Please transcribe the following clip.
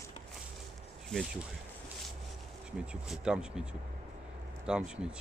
Śmieciuchy. Śmieciuchy, tam śmieciuchy. Tam śmieci.